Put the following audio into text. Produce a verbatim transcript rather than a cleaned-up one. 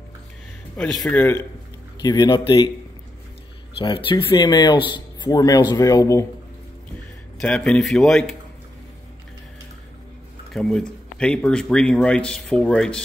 I just figured I'd give you an update. So I have two females, four males available. Tap in if you like. Come with papers, breeding rights, full rights.